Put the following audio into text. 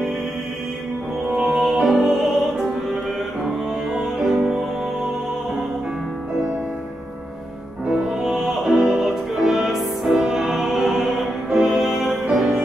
Mater alma, atque semper.